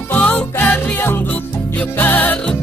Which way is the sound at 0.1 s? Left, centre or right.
Left.